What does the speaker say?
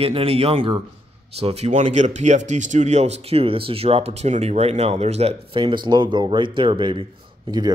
Getting any younger. So if you want to get a PFD Studios cue, this is your opportunity right now. There's that famous logo right there, baby. Let me give you a